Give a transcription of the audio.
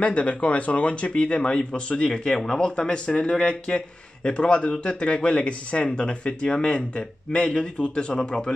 Per come sono concepite, ma vi posso dire che una volta messe nelle orecchie e provate tutte e tre, quelle che si sentono effettivamente meglio di tutte sono proprio